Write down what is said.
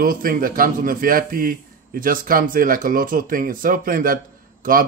Thing that comes on the VIP. It just comes there like a lotto thing. Instead of playing that garbage.